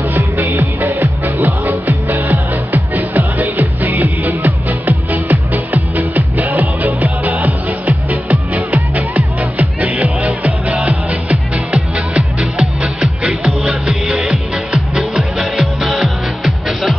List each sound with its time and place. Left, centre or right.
0.1 s music: right; by 16.9 s centre